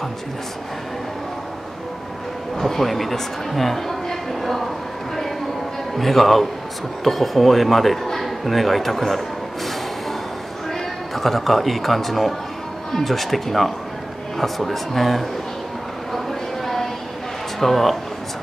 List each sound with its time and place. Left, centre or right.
2.5 s speech: centre
5.9 s speech: centre
10.7 s speech: centre
16.1 s a sound: centre
17.6 s speech: centre